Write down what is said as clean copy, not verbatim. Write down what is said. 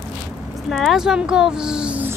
Znalazłam go w